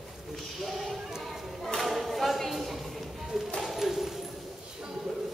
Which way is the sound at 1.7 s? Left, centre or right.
Centre.